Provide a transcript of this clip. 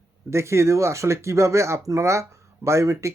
দেখিয়ে দেবো আসলে কিভাবে আপনারা বায়োমেট্রিক।